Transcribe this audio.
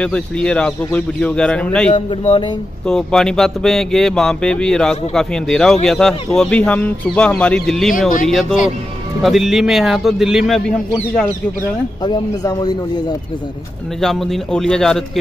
तो इसलिए रात को कोई वीडियो वगैरह नहीं बनाई। Good morning. तो पानीपत में गए, वहाँ पे भी रात को काफ़ी अंधेरा हो गया था। तो अभी हम सुबह हमारी दिल्ली में हो रही है, तो दिल्ली में है तो दिल्ली में अभी हम कौन सी ज़ियारत के ऊपर हैं? अभी हम निज़ामुद्दीन औलिया ज़ियारत पे जा रहे हैं। निज़ामुद्दीन औलिया ज़ियारत के।